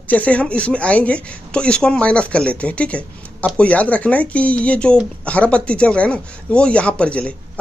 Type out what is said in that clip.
जैसे हम इसमें आएंगे तो इसको हम माइनस कर लेते हैं, ठीक है। आपको याद रखना है कि ये जो हरा बत्ती जल रहा है ना, वो यहाँ पर जले।